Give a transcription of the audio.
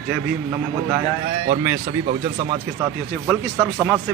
जय भीम, नमो बुद्धाय। और मैं सभी बहुजन समाज के साथियों से, बल्कि सर्व समाज से।